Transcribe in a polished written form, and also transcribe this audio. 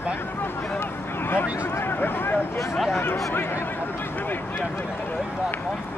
Copies?